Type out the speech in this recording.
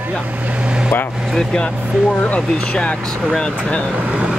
Yeah. Wow. So they've got 4 of these shacks around town.